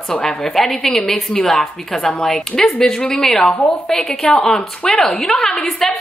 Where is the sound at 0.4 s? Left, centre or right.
Centre.